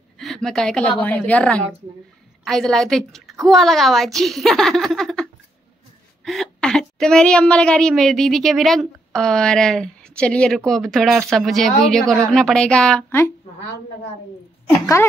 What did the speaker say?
मैं काय का लगवाई हूँ यार रंग, ऐसा लगता है कुआ लगा हुआ। तो मेरी अम्मा लगा रही है मेरी दीदी के भी रंग। और चलिए रुको, अब थोड़ा सा मुझे वीडियो को रोकना पड़ेगा। हैं? लगा रही है।